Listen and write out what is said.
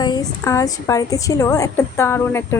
আজ বাড়িতে ছিল একটা দারুণ একটা।